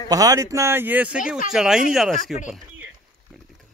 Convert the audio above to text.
पहाड़ इतना ये से कि वो चढ़ा ही नहीं जा रहा इसके ऊपर।